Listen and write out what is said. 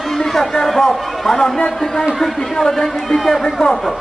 Mika Scherphof, maar nog net een klein stukje sneller denk ik die Kevin Koster.